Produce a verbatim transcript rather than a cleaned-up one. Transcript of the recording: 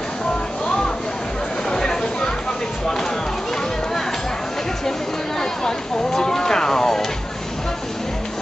那个前面就是那个船头。这个。